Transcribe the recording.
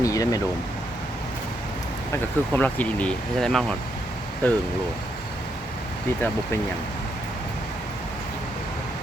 หนีได้แม่โดม มันก็คือความเลาคิดอีหลี เฮ็ดจั่งใดมาฮอดเติ่งโลด ดีแต่บ่เป็นหยัง